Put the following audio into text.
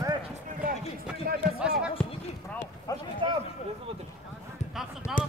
Чисто играй, чисто играй, без фал. Там са двама.